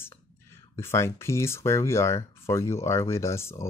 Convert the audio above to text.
We find peace where we are, for you are with us, O